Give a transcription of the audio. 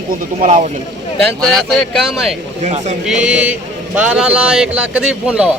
कोणतं तुम्हाला आवडलेलं? त्यांचं असं एक काम आहे की 12ला 1ला कधी फोन लावा.